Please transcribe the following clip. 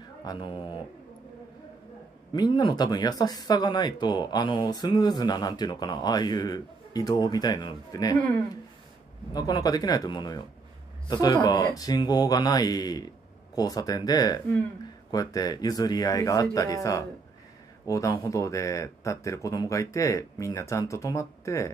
みんなの多分優しさがないと、スムーズな、なんていうのかな、ああいう移動みたいなのってね、なかなかできないと思うのよ。例えば、信号がない交差点で、こうやって譲り合いがあったりさ、横断歩道で立ってる子供がいて、みんなちゃんと止まって。